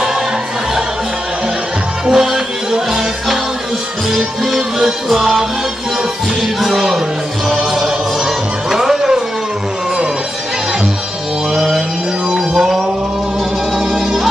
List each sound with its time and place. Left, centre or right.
2.0 s music: centre
4.6 s music: centre
6.4 s music: centre
11.5 s mantra: centre
12.4 s a sound: centre
13.7 s music: centre